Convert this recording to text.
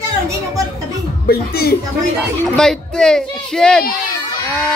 Hindi nyo kwarta, 20. 20. Shen.